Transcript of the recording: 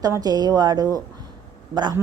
చేయువాడు.